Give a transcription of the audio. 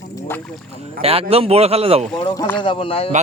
একদম বড় খালে যাবো। বড় খালে যাবো না।